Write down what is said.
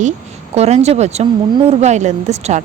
குறைஞ்சபட்சம் 300 ரூபாயிலேருந்து ஸ்டார்ட்.